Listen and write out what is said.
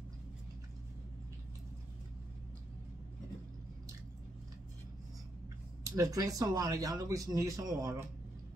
Let's drink some water. Y'all know we need some water.